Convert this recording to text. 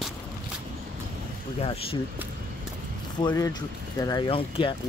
We gotta shoot footage that I don't get.